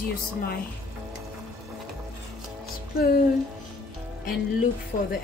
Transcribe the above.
Use my spoon and look for the